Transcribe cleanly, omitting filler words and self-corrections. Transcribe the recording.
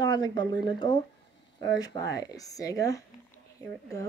Sonic Balloonicle, first by Sega. Here it goes.